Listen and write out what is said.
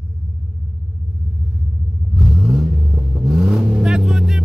That's what the